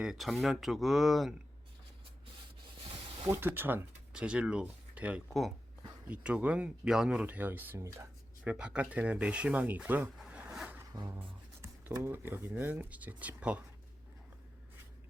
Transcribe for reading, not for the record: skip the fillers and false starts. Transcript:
전면 쪽은 보트천 재질로 되어 있고 이쪽은 면으로 되어 있습니다. 그리고 바깥에는 메쉬망이 있고요. 또 여기는 이제 지퍼.